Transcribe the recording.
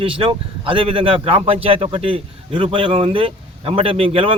చేసినాం. అదేవిధంగా గ్రామ పంచాయతీ ఒకటి నిరుపయోగం ఉంది. ఎమ్మటే మేము.